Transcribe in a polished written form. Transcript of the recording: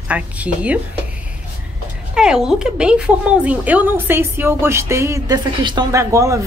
Aqui. É, o look é bem formalzinho. Eu não sei se eu gostei dessa questão da gola